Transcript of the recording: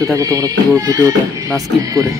দেখো তোমরা পুরো ভিডিওটা না স্কিপ করে।